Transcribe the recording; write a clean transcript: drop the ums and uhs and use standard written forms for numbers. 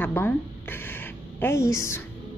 Tá bom? É isso.